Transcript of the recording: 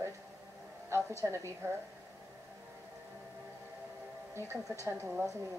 I'll pretend to be her. You can pretend to love me.